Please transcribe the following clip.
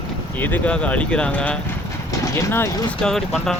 எதுக்காக அழிக்கிறாங்க, என்ன யூஸ்க்காக இப்படி பண்ணுறாங்க.